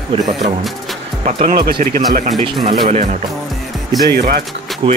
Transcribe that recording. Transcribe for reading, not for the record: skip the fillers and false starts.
ഒരു പത്രമാണ്. പത്രങ്ങളൊക്കെ ശരിക്കും നല്ല കണ്ടീഷൻ, നല്ല വിലയാണ് കേട്ടോ. ഇത് ഇറാഖ്, കുവൈറ്റ്.